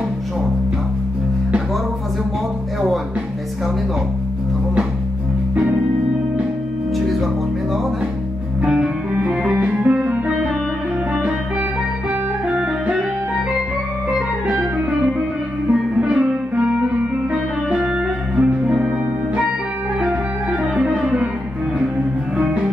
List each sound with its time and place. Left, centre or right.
8.6 s music: centre
12.4 s music: centre
15.7 s music: centre
20.7 s music: centre